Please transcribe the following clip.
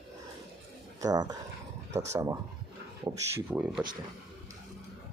Так, так само общіпую, бачите.